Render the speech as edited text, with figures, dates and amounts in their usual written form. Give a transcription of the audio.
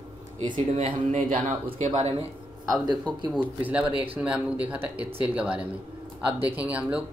Acid में हमने जाना उसके बारे में। अब देखो कि वो पिछला बार रिएक्शन में हम लोग देखा था HCl के बारे में, अब देखेंगे हम लोग।